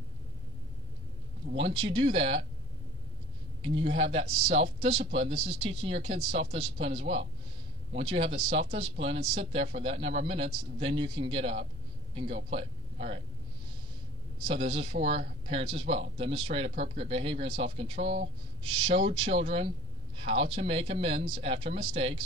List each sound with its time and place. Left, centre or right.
1.6 s speech: right
3.6 s speech: right
14.5 s speech: right